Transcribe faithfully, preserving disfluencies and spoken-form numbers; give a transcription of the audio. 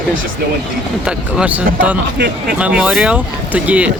Так, Вашингтон Меморіал. Тоді.